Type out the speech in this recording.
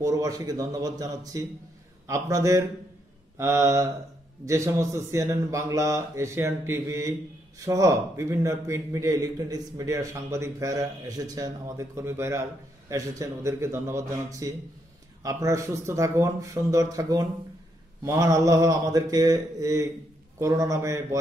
পৌরবাসীকে ধন্যবাদ জানাচ্ছি। আপনাদের যে সমস্ত CNN Bangla, Asian TV সহ বিভিন্ন print media, electronics মিডিয়ার সাংবাদিক ভাইয়েরা এসেছেন, আমাদের কর্মী ভাইরা এসেছেন, ওদেরকে ধন্যবাদ জানাচ্ছি। আপনারা সুস্থ থাকুন, সুন্দর থাকুন। মহান আল্লাহ আমাদেরকে এই করোনা নামে।